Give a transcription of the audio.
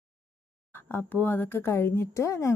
അപ്പോൾ അതൊക്കെ കഴിഞ്ഞിട്ട്.